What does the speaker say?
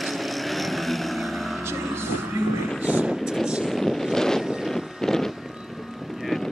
Chase Newby's.